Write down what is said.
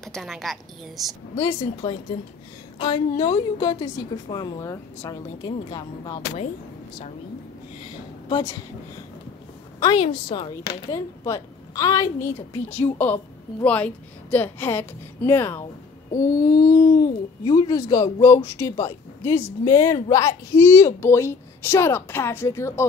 But then I got ears. Listen, Plankton. I know you got the secret formula. Sorry, Lincoln, you gotta move out of the way. Sorry. But I am sorry, Plankton, but I need to beat you up right the heck now. Ooh, you just got roasted by this man right here, boy. Shut up, Patrick. You're